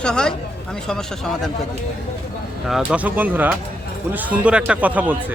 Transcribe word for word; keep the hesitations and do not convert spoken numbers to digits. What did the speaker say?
হয়, আমি সমস্যার সমাধান করে দিই। আহ, দর্শক বন্ধুরা, উনি সুন্দর একটা কথা বলছে।